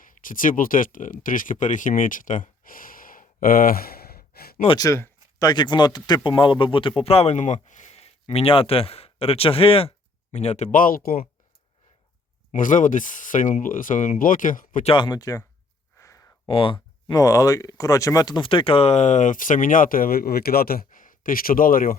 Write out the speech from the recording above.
Чи ці болти трішки перехімічити. Ну, чи так, як воно типу мало би бути по-правильному, міняти рычаги, міняти балку. Можливо, десь сайлентблоки потягнуті. О. Ну, але, коротше, методом втика все міняти, викидати 1000 доларів.